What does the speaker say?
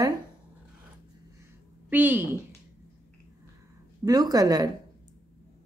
P, blue color.